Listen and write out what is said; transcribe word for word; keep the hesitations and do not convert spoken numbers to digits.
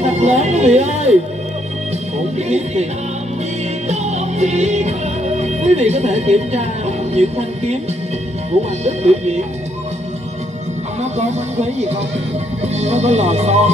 Thật lớn quý vị ơi, khủng khiếp thiệt. Quý vị có thể kiểm tra những thanh kiếm của Hoàng Đức biểu diễn, nó có mánh khóe gì không, nó có lò xo.